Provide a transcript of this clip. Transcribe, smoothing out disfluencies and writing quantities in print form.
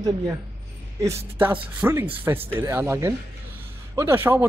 Hinter mir ist das Frühlingsfest in Erlangen. Und da schauen wir